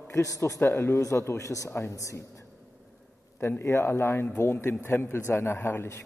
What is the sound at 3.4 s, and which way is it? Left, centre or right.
A man's voice, left.